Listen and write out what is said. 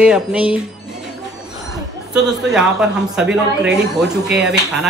अपने ही। तो दोस्तों यहाँ पर हम सभी लोग रेडी हो चुके हैं अभी खाना।